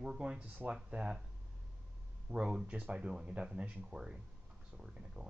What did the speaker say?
We're going to select that road just by doing a definition query. So we're going to go